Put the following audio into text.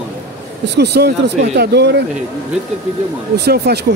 Excursões, transportadora. Do jeito que ele pediu, mano. O senhor faz